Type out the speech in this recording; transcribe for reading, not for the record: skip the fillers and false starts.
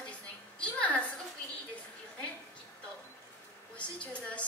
ですね。今すごくいいですよね、きっと。我是觉得。